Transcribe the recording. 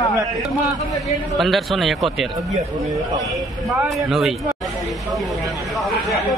1571 નવી.